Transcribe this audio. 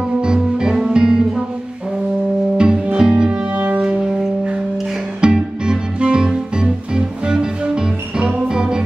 (no speech)